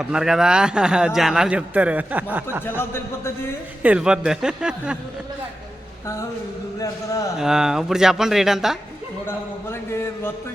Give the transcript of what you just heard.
చెప్తున్నారు కదా, జనాలు చెప్తారు. మొత్తం జిల్లా తెలిపోతుంది. వెళ్ళిపోద్ది. యూట్యూబ్లో పెడతారా? ఇప్పుడు చెప్పండి రేట్ ఎంత? 150 రూపాయలండి మొత్తం.